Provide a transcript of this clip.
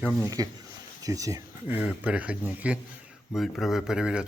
Съёмники, чи ці переходники будуть перевіряти.